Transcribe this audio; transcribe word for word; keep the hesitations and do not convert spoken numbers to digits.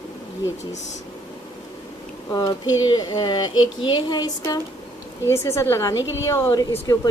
ये चीज़। और फिर एक ये है इसका, ये इसके साथ लगाने के लिए, और इसके ऊपर।